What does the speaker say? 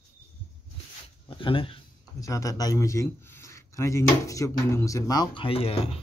បាទខាងនេះដោយសារតែដៃមួយជាងខាងនេះយើងភ្ជាប់នឹងម៉ាស៊ីនបោកហើយ។